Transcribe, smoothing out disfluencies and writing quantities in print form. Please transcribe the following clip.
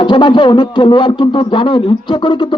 মাঝে মাঝে অনেক খেলোয়াড় কিন্তু জানেন ইচ্ছে করে কিন্তু।